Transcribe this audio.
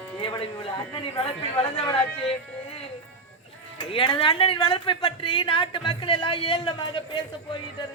கேவலம் இவள் அண்ணனின் வளர்ப்பில் வளர்ந்தவளாச்சே என்று எனது அண்ணனின் வளர்ப்பை பற்றி நாட்டு மக்கள் எல்லாம் ஏளனமாக பேச போகின்றனர்.